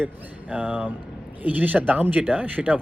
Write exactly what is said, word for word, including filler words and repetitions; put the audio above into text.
আহ, এই জিনিসটার দাম যেটা সেটা।